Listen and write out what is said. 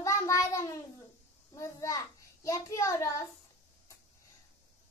Kurban Bayramımızı yapıyoruz.